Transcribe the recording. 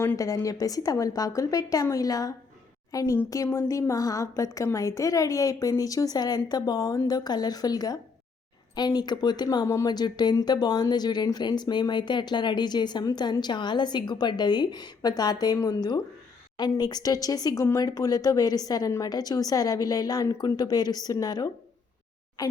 బాగుంటుంది అని చెప్పేసి తమలపాకులు పెట్టాము ఇలా. అండ్ ఇంకేముంది, మా హాఫ్ బతుకమ్మ అయితే రెడీ అయిపోయింది. చూసారా ఎంత బాగుందో కలర్ఫుల్గా. అండ్ ఇకపోతే మా అమ్మమ్మ జుట్టు ఎంత బాగుందో చూడండి ఫ్రెండ్స్. మేమైతే అట్లా రెడీ చేసాము. తను చాలా సిగ్గుపడ్డది మా తాతయ్య ముందు. అండ్ నెక్స్ట్ వచ్చేసి గుమ్మడి పూలతో పేరుస్తారనమాట. చూసారా వీళ్ళు ఎలా అనుకుంటూ పేరుస్తున్నారు. అండ్.